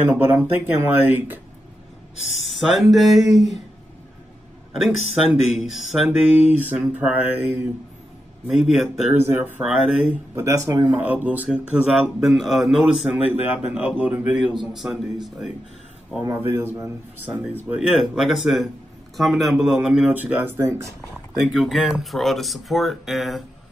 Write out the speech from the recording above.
But I'm thinking like Sunday. I think Sundays and probably maybe a Thursday or Friday. But that's gonna be my upload schedule because I've been noticing lately I've been uploading videos on Sundays. Like all my videos been Sundays. But yeah, like I said, comment down below. Let me know what you guys think. Thank you again for all the support, and